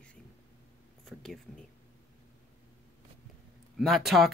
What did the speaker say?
Forgive me. I'm not talking.